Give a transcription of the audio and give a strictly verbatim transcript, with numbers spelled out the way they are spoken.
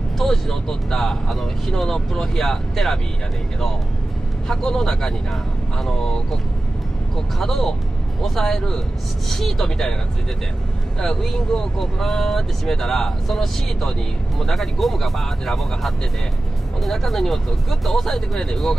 当時乗っとったあの日野のプロヒアテラビーやねんけど、箱の中にな、あのこう、こう角を押さえるシートみたいなのがついてて、だからウイングをこうバーンって閉めたら、そのシートにもう中にゴムがバーってラボが貼ってて、ほんで中の荷物をグッと押さえてくれて動か